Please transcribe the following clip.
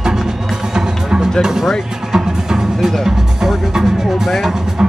We'll take a break. See the organs of the old man.